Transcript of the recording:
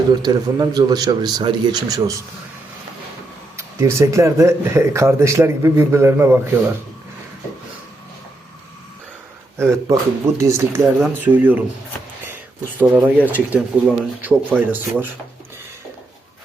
4 telefondan bize ulaşabilirsiniz. Hadi geçmiş olsun. Dirsekler de kardeşler gibi birbirlerine bakıyorlar. Evet, bakın bu dizliklerden söylüyorum. Ustalara gerçekten kullanın. Çok faydası var.